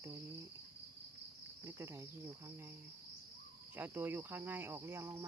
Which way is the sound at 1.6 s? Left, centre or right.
Centre.